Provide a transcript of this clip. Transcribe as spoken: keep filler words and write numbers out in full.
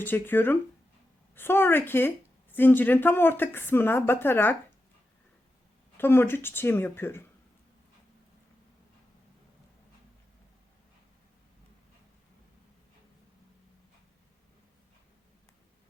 Çekiyorum. Sonraki zincirin tam orta kısmına batarak tomurcuk çiçeğimi yapıyorum.